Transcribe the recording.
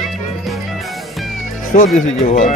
Show ଦିଶୁଛେ ଭଲ୍।